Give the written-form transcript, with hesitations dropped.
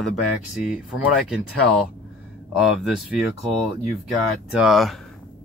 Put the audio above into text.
The back seat, from what I can tell of this vehicle, you've got